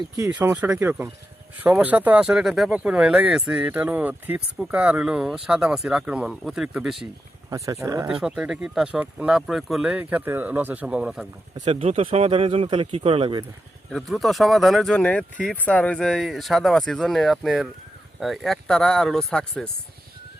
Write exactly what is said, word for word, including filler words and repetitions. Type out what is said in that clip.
কি সমস্যাটা কিরকম? সমস্যা তো আসলে এটা ব্যাপক পরিমাণে লেগে গেছে। এটা হলো থিপস পোকা আর হলো সাদা মাছির আক্রমণ অতিরিক্ত বেশি। আচ্ছা আচ্ছা। অতি সত্ত্বেও এটা কীটনাশক না প্রয়োগ করলে ক্ষেতে লসের সম্ভাবনা থাকবে। আচ্ছা, দ্রুত সমাধানের জন্য তাহলে কি করা লাগবে এটা? এটা দ্রুত সমাধানের জন্য থিপস আর ওই যে সাদা মাছির জন্য আপনার আহ, একতারা আর হলো সাকসেস।